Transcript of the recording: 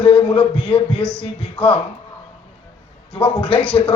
मुलं BA, BSc, BCom किंवा कुठल्याही क्षेत्रात.